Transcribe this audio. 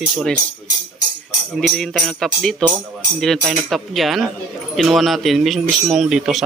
Accessories. Hindi rin tayo nagtap dito, hindi rin tayo nagtap dyan. Kinuha natin mismong dito sa